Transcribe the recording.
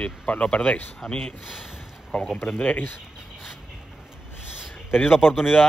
Lo perdéis. A mí, como comprenderéis, tenéis la oportunidad.